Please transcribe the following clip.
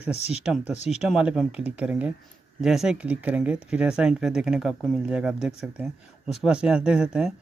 System, तो system वाले पर हम क्लिक करेंगे। जैसे ही क्लिक करेंगे तो फिर ऐसा इंटरफेस देखने को आपको मिल जाएगा, आप देख सकते हैं। उसके बाद यहाँ से देख सकते हैं।